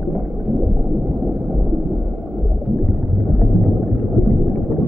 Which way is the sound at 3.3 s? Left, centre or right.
Centre.